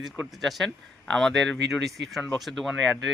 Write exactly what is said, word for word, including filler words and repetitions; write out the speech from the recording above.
Visit করতে চাচ্ছেন, আমাদের ভিডিও ডিসক্রিপশন বক্সে দোকানের অ্যাড্রেস।